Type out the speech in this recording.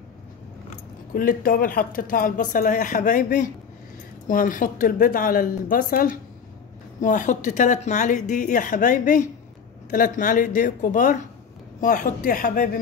كل التوابل حطيتها على البصل اهي يا حبايبي. وهنحط البيض على البصل، وهحط 3 معالق دقيق يا حبايبي، 3 معالق دقيق كبار. وهحط يا حبايبي.